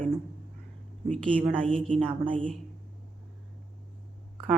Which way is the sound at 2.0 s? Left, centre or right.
Right.